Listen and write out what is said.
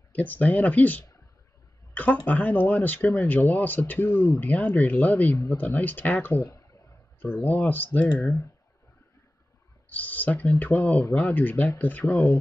Gets the handoff. He's caught behind the line of scrimmage. A loss of 2. DeAndre Levy with a nice tackle for loss there. 2nd and 12. Rodgers back to throw.